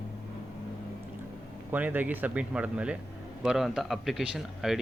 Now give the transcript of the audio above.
ಕೊನೆಯದಾಗಿ ಸಬ್ಮಿಟ್ ಮಾಡಿದ್ಮೇಲೆ ಬರೋವಂಥ application ID.